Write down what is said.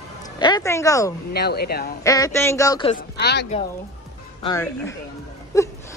Everything go. No, it don't. Everything go, cause I go. All right.